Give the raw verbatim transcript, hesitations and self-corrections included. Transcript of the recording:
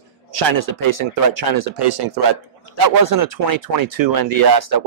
China's the pacing threat, China's the pacing threat. That wasn't a twenty twenty-two N D S. That